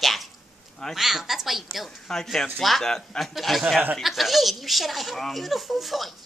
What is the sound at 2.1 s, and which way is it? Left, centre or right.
Speech, centre.